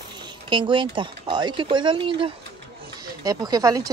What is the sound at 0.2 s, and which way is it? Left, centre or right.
Speech, centre.